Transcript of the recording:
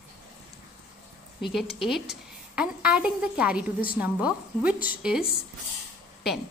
We get 8, and adding the carry to this number, which is 10.